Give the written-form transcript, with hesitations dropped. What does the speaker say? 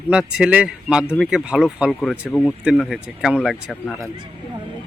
আপনার ছেলে মাধ্যমিকে ভালো ফল করেছে এবং উত্তীর্ণ হয়েছে, কেমন লাগছে আপনার আজ? ভালো।